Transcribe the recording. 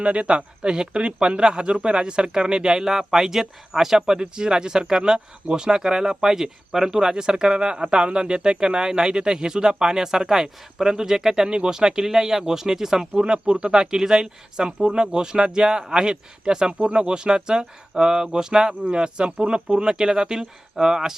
न देता तर हेक्टरी 15,000 रुपये राज्य सरकारने द्यायला पाहिजेत, अशा पद्धतीची राज्य सरकारनं घोषणा करायला पाहिजे. परंतु राज्य सरकारला आता अनुदान देत आहे का नाही नाही देत आहे हे सुद्धा पाहण्यासारखं आहे. परंतु जे काय त्यांनी घोषणा केलेली आहे या घोषणेची संपूर्ण पूर्तता केली जाईल. संपूर्ण घोषणा ज्या आहेत त्या संपूर्ण घोषणा संपूर्ण पूर्ण केल्या जातील. अशा.